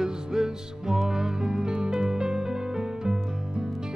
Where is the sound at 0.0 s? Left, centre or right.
Centre.